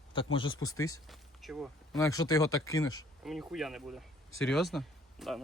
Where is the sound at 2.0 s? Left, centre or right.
Centre.